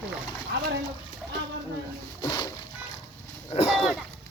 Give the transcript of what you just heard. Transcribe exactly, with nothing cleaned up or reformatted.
আবার।